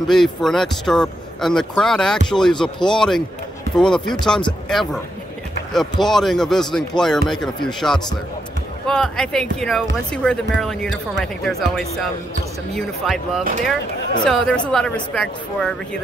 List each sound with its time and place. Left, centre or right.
0.1 s speech: centre